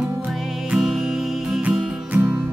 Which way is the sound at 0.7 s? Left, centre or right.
Centre.